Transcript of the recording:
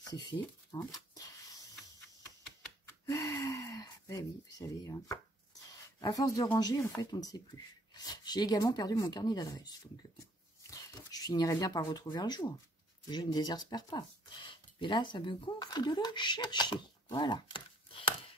C'est fait. Hein. Ben oui, vous savez. Hein. À force de ranger, en fait, on ne sait plus. J'ai également perdu mon carnet d'adresse. Donc, bon, je finirai bien par le retrouver un jour. Je ne désespère pas. Mais là, ça me gonfle de le chercher. Voilà.